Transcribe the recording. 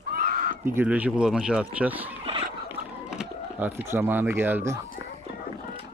Bir gülleci bulamaca atacağız. Artık zamanı geldi.